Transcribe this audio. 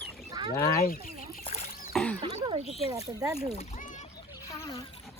যাই। দাদু।